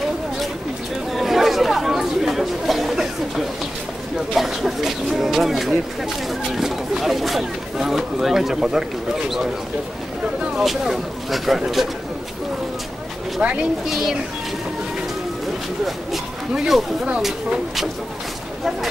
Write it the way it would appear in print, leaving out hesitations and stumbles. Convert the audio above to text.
Давайте я подарки вручу сразу. На камеру. Валентин. Ну, елка, когда он ушел?